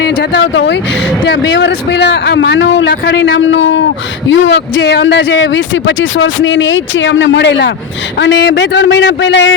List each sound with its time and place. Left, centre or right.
0.0 s a man's voice: left